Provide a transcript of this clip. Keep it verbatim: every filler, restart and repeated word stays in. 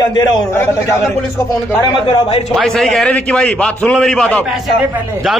अंधेरा हो रहा है, बताओ क्या करें? पुलिस को फोन करो। अरे मत करो भाई, भाई सही कह रहे विक्की भाई, बात सुन लो मेरी बात आप। पैसे दे पहले। जान।